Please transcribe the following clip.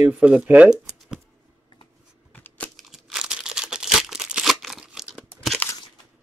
For the Pitt.